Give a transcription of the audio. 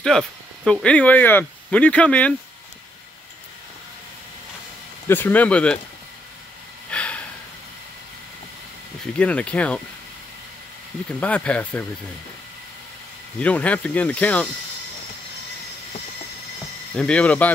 Stuff. So anyway, when you come in, just remember that if you get an account, you can bypass everything. You don't have to get an account and be able to